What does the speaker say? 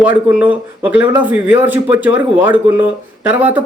వాడుకున్నావు, ఒక level of viewership వచ్చే వరకు వాడుకున్నావు, తర్వాత.